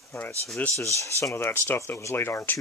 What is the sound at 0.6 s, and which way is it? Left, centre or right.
Speech, left.